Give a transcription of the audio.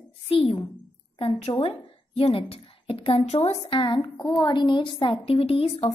CU, control unit. It controls and coordinates the activities of